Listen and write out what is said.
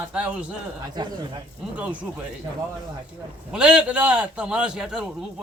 માતાઓ છે. હું કહું છું ભાઈ, ભલે કદાચ તમારા શેટર ઓઢવું.